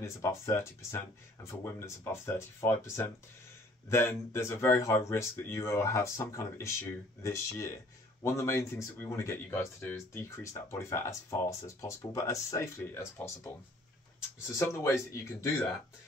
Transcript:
Is above 30%, and for women it's above 35%, then there's a very high risk that you will have some kind of issue this year. One of the main things that we want to get you guys to do is decrease that body fat as fast as possible, but as safely as possible. So some of the ways that you can do that